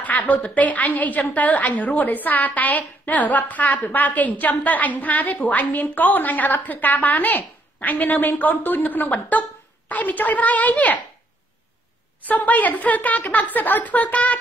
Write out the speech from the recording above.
ថាដូចប្រទេសអញអីចឹងទៅ អញរស់ដោយសារតែរដ្ឋាភិបាលគេចិញ្ចឹមទៅ អញថាទេ ព្រោះអញមានកូន អញអត់ធ្វើការបានទេ អញមាននៅមានកូនទូចនៅក្នុងបន្ទុក តែមិនចុយម្ដាយអីនេះ សំបីតែធ្វើការ គេបើកសិទ្ធឲ្យធ្វើការ។